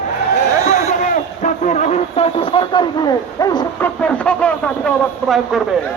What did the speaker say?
প্রয়োজনে জাতীয় নাগরিক পার্টি সরকারি গিয়ে এই শিক্ষকদের সকল দাবি বাস্তবায়ন করবে।